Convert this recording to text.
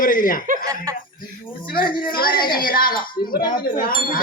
Sivaranjani Raagam.